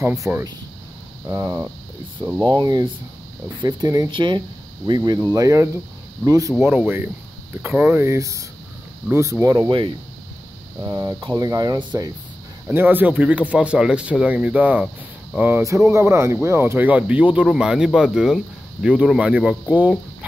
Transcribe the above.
Comfort. It's long is 15 inch wig with layered loose water wave. The curl is loose water wave. Curling iron safe. 안녕하세요. 비비카 팍스 알렉스 차장입니다. 새로운 가발은 아니고요. 저희가 reorder를 많이 받고.